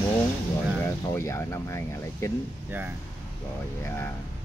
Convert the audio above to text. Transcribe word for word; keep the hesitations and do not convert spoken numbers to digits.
Muốn rồi Dạ. thôi vợ năm hai nghìn lẻ chín. Dạ. Rồi à,